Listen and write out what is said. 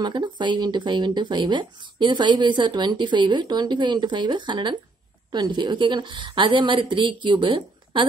5 into 5 into 5. இது 5 5 are 25, 25 into 5 125. Okay, அதே மாதிரி 3 கியூபு. அது.